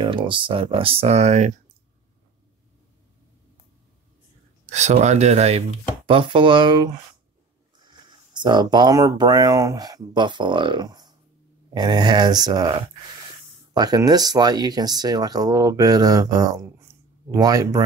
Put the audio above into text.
A little side by side. So I did a buffalo. It's a Bomber Brown buffalo. And it has, like in this light, you can see like a little bit of light brown.